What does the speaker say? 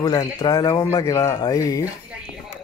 La entrada de la bomba que va ahí.